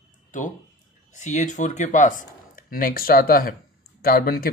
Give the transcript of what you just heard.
तो CH4 के पास next आता है, कार्बन के।